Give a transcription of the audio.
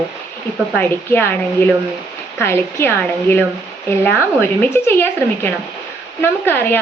ഇപ്പൊ പഠിക്കുകയാണെങ്കിലും കളിക്കുകയാണെങ്കിലും എല്ലാം ഒരുമിച്ച് ചെയ്യാൻ ശ്രമിക്കണം. നമുക്കറിയാം.